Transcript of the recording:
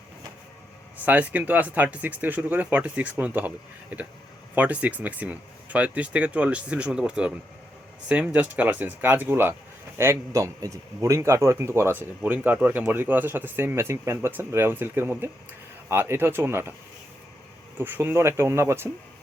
Size কিন্তু আছে 36 থেকে শুরু করে 46 পর্যন্ত হবে। এটা 46 ম্যাক্সিমাম, 36 থেকে 44, 46 পর্যন্ত করতে পারবেন। Same, just colour change. কাজগুলা একদম এই যে বোরিং কাটওয়ার্ক কিন্তু করা আছে, boring cutwork embroidery করা আছে, সাথে same matching pant পাচ্ছেন রেয়ন সিল্কের মধ্যে। আর এটা হচ্ছে ওন্নাটা, খুব সুন্দর একটা ওন্না পাচ্ছেন।